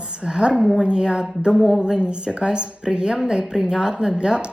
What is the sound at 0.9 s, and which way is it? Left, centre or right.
A woman's voice, right.